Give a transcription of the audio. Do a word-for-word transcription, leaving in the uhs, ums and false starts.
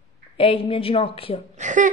È il mio ginocchio.